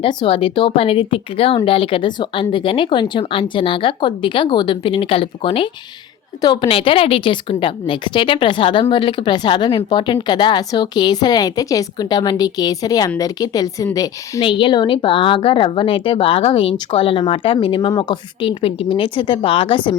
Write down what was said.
So అది తోపు అనేది థిక్గా ఉండాలి కదా, సో అందుకని కొంచెం అంచనాగా కొద్దిగా గోధుమ పిండిని కలుపుకొని తోపునైతే రెడీ చేసుకుంటాం. నెక్స్ట్ అయితే ప్రసాదం మురళికి ప్రసాదం ఇంపార్టెంట్ కదా, సో కేసరి అయితే చేసుకుంటామండి. కేసరి అందరికీ తెలిసిందే. నెయ్యిలోని బాగా రవ్వనైతే బాగా వేయించుకోవాలన్నమాట. మినిమం ఒక 15-20 మినిట్స్ అయితే బాగా సిమ్.